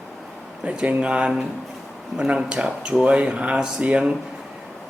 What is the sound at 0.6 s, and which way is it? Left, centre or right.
Speech, right.